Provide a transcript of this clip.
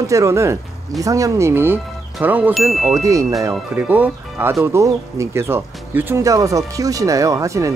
번째로는 이상엽님이 저런 곳은 어디에 있나요? 그리고 아도도님께서 유충 잡아서 키우시나요? 하시는.